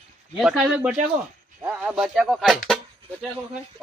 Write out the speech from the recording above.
Gas ખાય છે કે બટાકો? હા, બટાકો ખાય. બટાકો ખાય.